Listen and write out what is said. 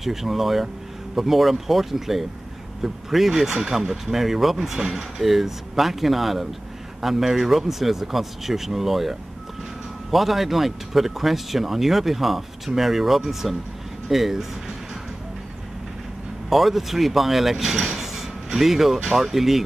Constitutional lawyer, but more importantly, the previous incumbent, Mary Robinson, is back in Ireland, and Mary Robinson is a constitutional lawyer. What I'd like to put a question on your behalf to Mary Robinson is, are the three by-elections legal or illegal?